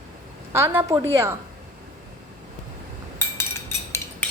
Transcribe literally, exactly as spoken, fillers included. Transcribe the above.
അതെന്നാ പൊടിയാ?